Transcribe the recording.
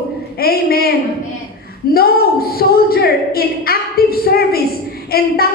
Amen. No soldier in active service in